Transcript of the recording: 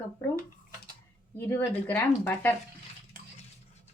அப்புறம் 20 gram butter.